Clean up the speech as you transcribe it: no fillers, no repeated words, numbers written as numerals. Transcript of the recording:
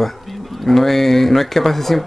No es que pase siempre.